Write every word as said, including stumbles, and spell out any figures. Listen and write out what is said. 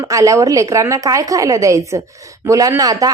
आल्यावर लेकरांना काय खायला द्यायचं? मुलांना आता.